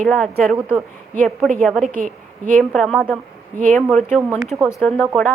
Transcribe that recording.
ఇలా జరుగుతూ ఎప్పుడు ఎవరికి ఏం ప్రమాదం, ఏం మృత్యు ముంచుకొస్తుందో కూడా.